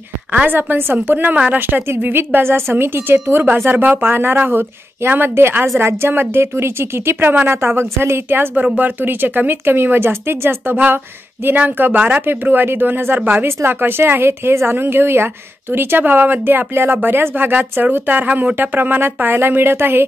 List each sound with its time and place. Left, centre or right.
0.5 s a woman's voice: right